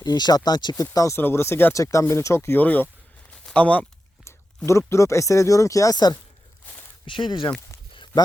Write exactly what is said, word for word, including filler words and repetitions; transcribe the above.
İnşaattan çıktıktan sonra burası gerçekten beni çok yoruyor. Ama durup durup Eser'e diyorum ki ya Eser, bir şey diyeceğim. Ben